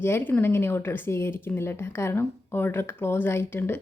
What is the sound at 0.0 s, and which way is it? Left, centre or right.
Speech, left.